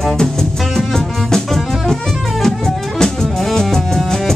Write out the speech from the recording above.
(no speech)